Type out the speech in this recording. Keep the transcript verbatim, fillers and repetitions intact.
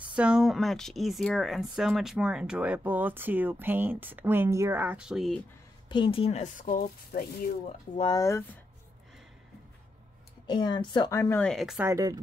So much easier and so much more enjoyable to paint when you're actually painting a sculpt that you love. And so I'm really excited.